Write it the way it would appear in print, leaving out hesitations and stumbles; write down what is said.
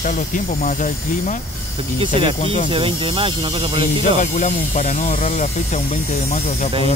Los tiempos más allá del clima. ¿Qué será? 15, 20 de mayo, una cosa por el estilo. Ya calculamos, para no ahorrar la fecha, un 20 de mayo ya.